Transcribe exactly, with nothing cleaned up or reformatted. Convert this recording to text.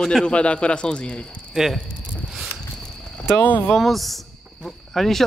O Neru vai dar coraçãozinho aí. É. Então vamos... A gente já